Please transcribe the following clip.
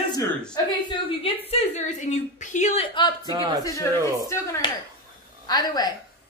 Scissors. Okay, so if you get scissors and you peel it up to get the scissors, it's still going to hurt. Either way.